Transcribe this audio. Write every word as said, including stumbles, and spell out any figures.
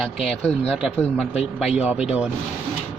รังแกผึ้งครับแต่ผึ้งมันไปใบยอไปโดน